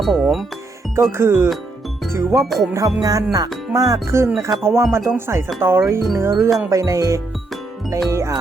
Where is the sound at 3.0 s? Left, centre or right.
Right.